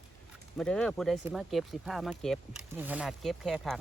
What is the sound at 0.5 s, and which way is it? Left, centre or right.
Speech, centre.